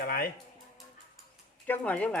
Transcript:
หลาย จักหน่อยจักหลาย